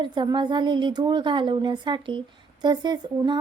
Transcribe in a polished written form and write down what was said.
जमा झालेली धूळ घालवण्यासाठी तसेच उन्हा.